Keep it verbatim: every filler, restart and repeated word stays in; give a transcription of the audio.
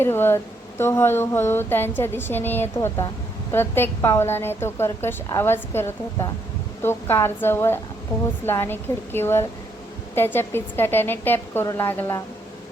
फिरवत तो हळूहळू त्यांच्या दिशेने येत होता. प्रत्येक पावलाने तो कर्कश आवाज करत होता. तो कारजवळ पोहोचला आणि खिडकीवर त्याच्या पिचकाट्याने टॅप करू लागला.